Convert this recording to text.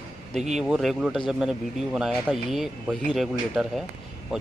देखिए वो रेगुलेटर जब मैंने वीडियो बनाया था ये वही रेगुलेटर है। और।